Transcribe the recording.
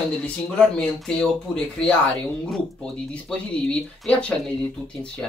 Accenderli singolarmente oppure creare un gruppo di dispositivi e accenderli tutti insieme.